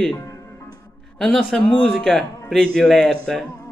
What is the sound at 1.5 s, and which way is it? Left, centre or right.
A man's voice, centre.